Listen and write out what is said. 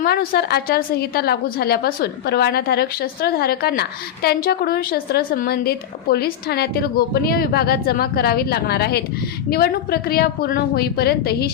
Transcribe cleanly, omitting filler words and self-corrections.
नियमानुसार आचारसंहिता लागू झाल्यापासून परवानाधारक शस्त्रधारकांना त्यांच्याकडून शस्त्र संबंधित पोलीस ठाण्यातील गोपनीय विभागात जमा करावी लागणार आहेत. निवडणूक प्रक्रिया पूर्ण होईपर्यंत ही.